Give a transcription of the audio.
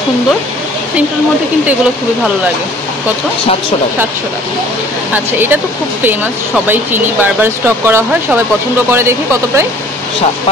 সুন্দর, সিম্পলের মধ্যে কিন্তু এগুলো খুবই ভালো লাগে। কত? 700 টাকা। 700 টাকা। আচ্ছা, এটা তো খুব ফেমাস, সবাই চিনি, বারবার স্টক করা হয়, সবাই পছন্দ করে। দেখি কত প্রাইস?